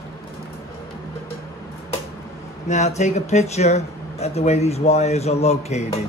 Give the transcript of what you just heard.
Now take a picture at the way these wires are located.